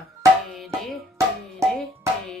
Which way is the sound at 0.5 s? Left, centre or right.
Centre.